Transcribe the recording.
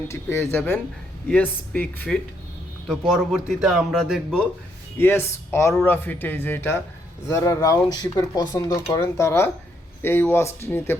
পেয়ে যাবেন yes pick fit. তো পরবর্তীতে আমরা দেখব ইয়েস অরোরা ফিট। এই যে এটা, যারা রাউন্ড শেপের পছন্দ করেন তারা এই ওয়াচটি নিতে।